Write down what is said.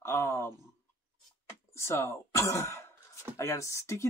So I got a sticky